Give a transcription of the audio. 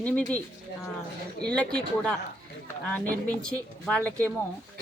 8 ఇళ్ళకి కూడా నిర్మించి వాళ్ళకేమో.